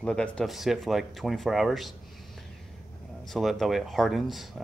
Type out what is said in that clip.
Let that stuff sit for like 24 hours, so that way it hardens.